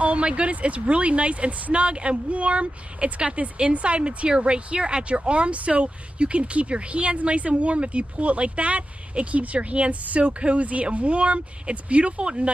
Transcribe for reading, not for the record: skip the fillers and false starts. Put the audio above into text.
Oh my goodness, it's really nice and snug and warm. It's got this inside material right here at your arm, so you can keep your hands nice and warm. If you pull it like that, it keeps your hands so cozy and warm. It's beautiful.